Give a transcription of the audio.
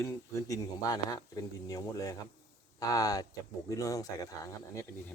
พื้นดินของบ้านนะฮะจะเป็นดินเหนียวหมดเลยครับ ถ้าจะปลูกดินต้องใส่กระถางครับ อันนี้เป็นดิน